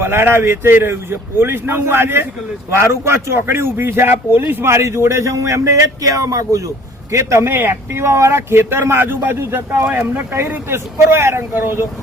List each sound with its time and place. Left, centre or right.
0.0 s speech: right